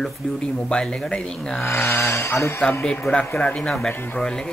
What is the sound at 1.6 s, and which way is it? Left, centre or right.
Speech, left.